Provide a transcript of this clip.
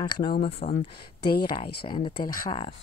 Aangenomen van D-reizen en de Telegraaf.